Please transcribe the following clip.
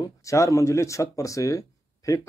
4 मंजिले छत पर से फेंक।